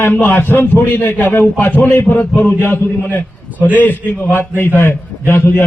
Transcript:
એમનો આશ્રમ છોડીને કે હવે હું પાછો નહીં પરત ફરું જ્યાં સુધી મને સ્વદેશની વાત નહીં થાય, જ્યાં સુધી.